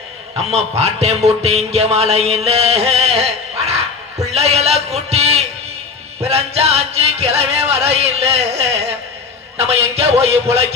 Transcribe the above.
நம்ம பாட்டேன் போட்டு இங்க வாழ இல்ல, பிள்ளைகளை கூட்டி பிறஞ்சாஞ்சு கிழமே வர இல்ல, நம்ம எங்க போய் புழைக்க?